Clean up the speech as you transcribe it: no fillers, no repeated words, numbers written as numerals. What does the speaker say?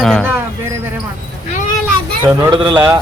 ಬೇರೆ ಬೇರೆ ಮಾಡ್ತಾರೆ. ಸೊ ನೋಡಿದ್ರಲ್ಲ.